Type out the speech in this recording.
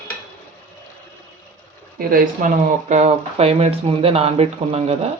ఈ రైస్ మనం ఒక 5 మినిట్స్ ముందే నానబెట్టుకున్నాం కదా.